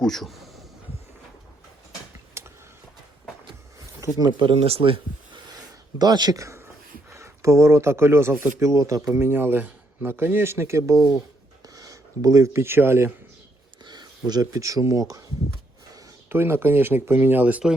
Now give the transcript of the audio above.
Кучу. Тут ми перенесли датчик поворота колес автопілота, поміняли наконечники, бо були в печалі вже під шумок. Той наконечник поміняли, той.